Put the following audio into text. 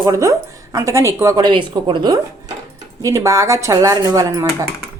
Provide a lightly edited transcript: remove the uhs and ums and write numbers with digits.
అంతకని ఎక్కువ కూడా వేసుకోకూడదు. దీన్ని బాగా చల్లారనివ్వాలన్నమాట.